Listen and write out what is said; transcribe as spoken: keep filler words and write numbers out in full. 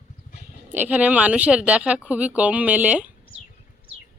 এখানে মানুষের দেখা খুবই কম মেলে।